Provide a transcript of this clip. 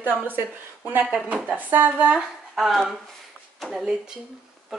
Vamos a hacer una carnita asada, la leche.